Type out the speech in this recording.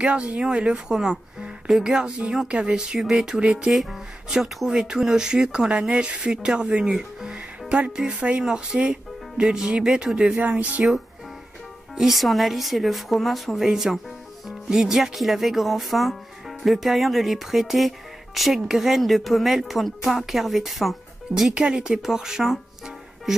Guerzillon et le Fromin. Le Guerzillon qu'avait subé tout l'été se retrouvait tout nochu quand la neige fut revenue. Palpu failli morcer de gibette ou de vermissio, il s'en allit chez le Fromin son veisan. Li dire qu'il avait grand faim, le periant de lui prêter tchèque graine de pommelle pour ne pas querver de faim. Dical était porchin.